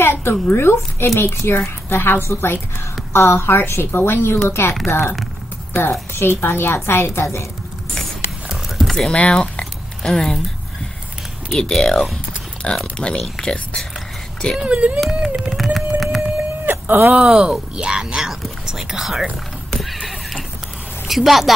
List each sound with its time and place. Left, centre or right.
0.0 s a woman's voice: left
8.5 s a sound: centre
9.1 s speech: centre
11.5 s speech: centre
14.6 s speech: centre
15.2 s a sound: centre
16.8 s speech: right
17.2 s speech: centre
19.7 s horse: centre
21.1 s a woman's voice: centre